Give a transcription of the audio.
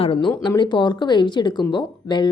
മാറുന്നു. നമ്മൾ ഈ പോർക്ക് വേവിച്ചെടുക്കുമ്പോൾ വെള്ളം.